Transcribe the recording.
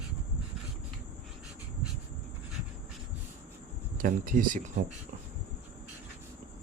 จันทร์ที่ 16